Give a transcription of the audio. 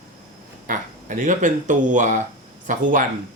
อ่ะ อันนี้ก็เป็นตัวซาคุวัน